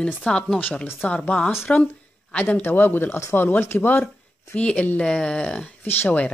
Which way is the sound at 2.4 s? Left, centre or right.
Left.